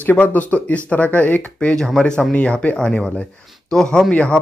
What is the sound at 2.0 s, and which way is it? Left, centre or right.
Speech, left.